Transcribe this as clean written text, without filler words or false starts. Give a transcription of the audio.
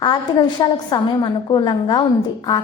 ఆర్థిక విషయాలకు సమయం అనుకూలంగా ఉంది.